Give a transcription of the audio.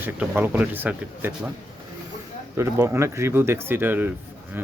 একটা ভালো কোয়ালিটির সার্কিট দেখলাম। তো এটা অনেক রিভিউ দেখছি এটার।